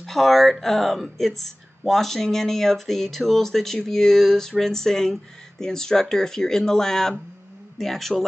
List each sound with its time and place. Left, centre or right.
0.0 s speech: centre